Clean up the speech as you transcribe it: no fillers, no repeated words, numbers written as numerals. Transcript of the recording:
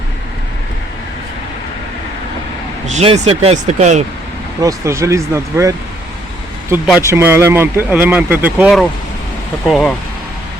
Жесть якась така, просто желізна дверь. Тут бачимо елементи декору такого.